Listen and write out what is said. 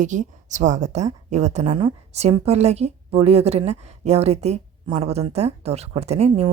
ಸ್ವಾಗತ. ಇವತ್ತು ನಾನು ಸಿಂಪಲ್ಲಾಗಿ ಪುಳಿಯೋಗರೆನ ಯಾವ ರೀತಿ ಮಾಡ್ಬೋದು ಅಂತ ತೋರಿಸ್ಕೊಡ್ತೀನಿ. ನೀವು.